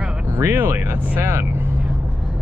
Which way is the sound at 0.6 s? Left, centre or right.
Right.